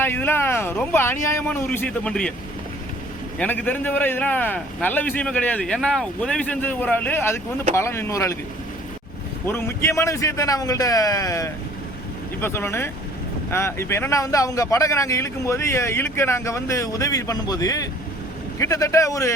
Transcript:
இதெல்லாம் ரொம்ப அநியாயமான ஒரு விஷயத்தை பண்ணுறீங்க. எனக்கு தெரிஞ்சவரை இதெல்லாம் நல்ல விஷயமே கிடையாது. ஏன்னா உதவி செஞ்சது ஒரு ஆள், அதுக்கு வந்து பலன் இன்னொரு ஆளுக்கு. ஒரு முக்கியமான விஷயத்தை நான் உங்கள்கிட்ட இப்போ சொல்லணும். இப்போ என்னன்னா வந்து அவங்க படகை நாங்கள் இழுக்கும்போது, இழுக்க நாங்கள் வந்து உதவி பண்ணும்போது கிட்டத்தட்ட ஒரு